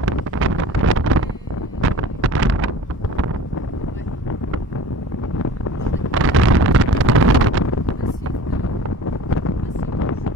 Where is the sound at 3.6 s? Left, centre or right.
Left.